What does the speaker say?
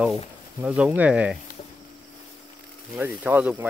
Nó giấu nghề, nó chỉ cho dùng.